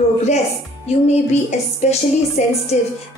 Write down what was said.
Progress, you may be especially sensitive.